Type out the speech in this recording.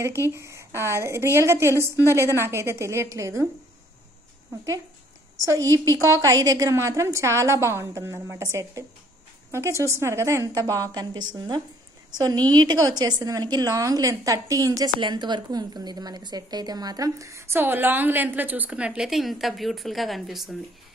మీదకి రియల్గా తెలుస్తుందో లేదో నాకైతే తెలియట్లేదు. ఓకే, సో ఈ పికాక్ I దగ్గర మాత్రం చాలా బాగుంటుంది అనమాట సెట్. ఓకే, చూస్తున్నారు కదా ఎంత బాగా కనిపిస్తుందో. సో నీట్గా వచ్చేస్తుంది మనకి. Long length 30 inches length వరకు ఉంటుంది ఇది మనకి సెట్ అయితే మాత్రం. సో లాంగ్ లెంత్లో చూసుకున్నట్లయితే ఇంత బ్యూటిఫుల్గా కనిపిస్తుంది.